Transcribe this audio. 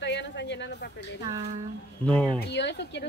Todavía no están llenando papelería. Ah. No. Y yo eso quiero.